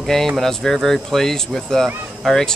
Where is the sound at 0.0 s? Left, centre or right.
Centre.